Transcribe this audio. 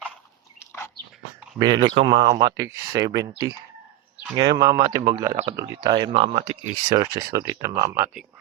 Binili ko, mga kamatik, 70. Ngayon, mga kamatik, maglalakad ulit tayo, mga kamatik, exercise ulit na, mga kamatik.